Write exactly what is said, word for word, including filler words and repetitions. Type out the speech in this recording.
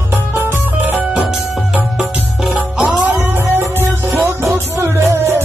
आईने के सौ टुकड़े।